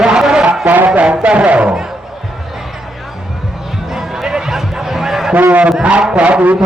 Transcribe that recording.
ปอแสงแก้ว คู่พักขวามือ